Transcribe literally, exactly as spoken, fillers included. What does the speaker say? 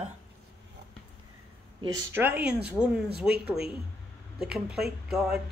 The Australian Woman's Weekly, The Complete Guide.